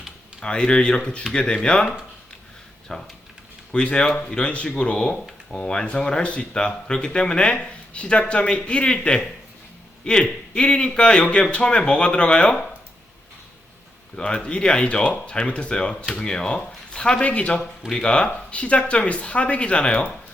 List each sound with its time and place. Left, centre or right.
0.3 s speech: centre
2.9 s speech: centre
14.2 s speech: left